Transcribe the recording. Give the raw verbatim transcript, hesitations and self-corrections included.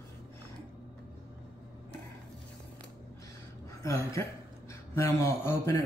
Okay. Then we'll open it.